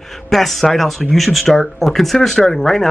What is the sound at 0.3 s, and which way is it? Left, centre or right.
Speech, centre.